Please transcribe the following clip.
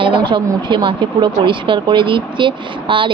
একদম সব মুছে মাছে পুরো পরিষ্কার করে দিচ্ছে। আর।